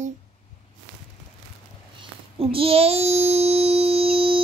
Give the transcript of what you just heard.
J.